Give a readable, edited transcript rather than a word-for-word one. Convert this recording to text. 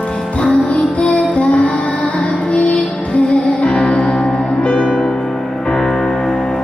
抱いて抱いて。